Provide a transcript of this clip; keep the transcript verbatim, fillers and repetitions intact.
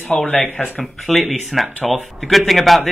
Whole leg has completely snapped off. The good thing about this